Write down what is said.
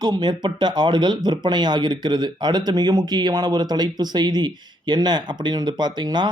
மேற்பட்ட ஆடுகள் விற்பனையாகியிருக்கிறது. அடுத்து மிக முக்கியமான ஒரு தலைப்பு செய்தி என்ன அப்படின்னு வந்து பார்த்தீங்கன்னா,